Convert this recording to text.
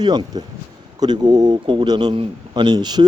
수양 때, 그리고 고구려는 아니.